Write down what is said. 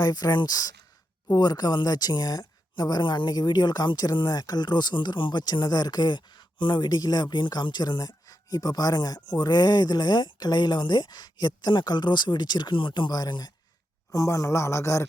Hi friends, பூ அறுக்க வந்தாச்சுங்க. இங்கே பாருங்கள், அன்றைக்கி வீடியோவில் காமிச்சிருந்தேன் கல் ரோஸ் வந்து ரொம்ப சின்னதாக இருக்குது, இன்னும் வெடிக்கலை அப்படின்னு காமிச்சிருந்தேன். இப்போ பாருங்கள், ஒரே இதில் கிளையில் வந்து எத்தனை கல் ரோஸ் வெடிச்சிருக்குன்னு மட்டும் பாருங்கள். ரொம்ப நல்லா அழகாக இருக்குது.